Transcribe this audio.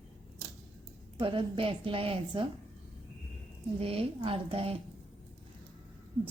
परत बॅकला यायचं, म्हणजे अर्धा.